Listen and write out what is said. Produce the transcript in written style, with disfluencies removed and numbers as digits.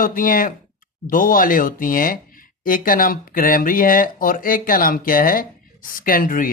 होती हैं, दो वाले होती हैं, एक का नाम प्राइमरी है और एक का नाम क्या है, सेकेंडरी।